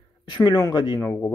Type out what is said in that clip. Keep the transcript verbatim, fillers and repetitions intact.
Үш миллионға дейін алуға.